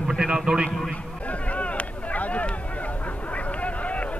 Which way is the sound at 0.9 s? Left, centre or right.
Left.